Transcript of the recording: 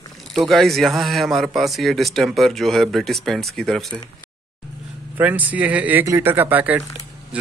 तो गाइज यहाँ है हमारे पास ये डिस्टेम्पर जो है ब्रिटिश पेंट्स की तरफ से। फ्रेंड्स ये है 1 लीटर का पैकेट।